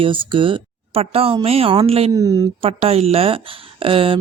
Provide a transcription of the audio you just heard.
இயர்ஸ்க்கு. பட்டாவுமே ஆன்லைன் பட்டா இல்லை.